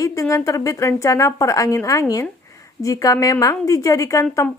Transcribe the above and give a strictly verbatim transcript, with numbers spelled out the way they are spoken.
Dengan terbit rencana Perangin-angin, jika memang dijadikan tempat.